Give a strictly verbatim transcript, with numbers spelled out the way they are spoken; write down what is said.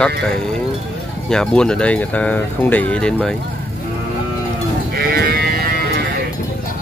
Các cái nhà buôn ở đây người ta không để ý đến mấy.